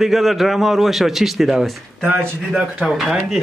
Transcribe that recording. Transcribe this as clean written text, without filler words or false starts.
دیګه د ډرامه ور وشو، چی شتي دا اوس؟ دا چې دی دا کټاوټان دي.